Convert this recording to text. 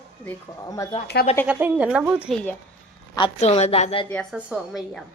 દેખો, અમારે તો આટલા બટેકા ત્રણ જણના બહુ થઈ ગયા. આજ તો અમારા દાદા જ્યાં છે સોમૈયા.